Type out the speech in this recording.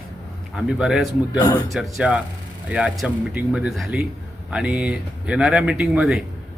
आम्ही बऱ्याच मुद्द्यावर चर्चा या आजच्या मिटिंगमध्ये झाली आणि येणाऱ्या मिटिंगमध्ये.